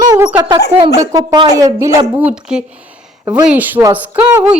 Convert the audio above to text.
Знову катакомби копає біля будки. Вийшла з кавою.